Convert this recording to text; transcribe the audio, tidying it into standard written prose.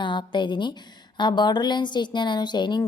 ಹಾಕ್ತಾಯಿದ್ದೀನಿ. ಆ border line ಸ್ಟಿಚ್ನ ನಾನು ಶೈನಿಂಗ್.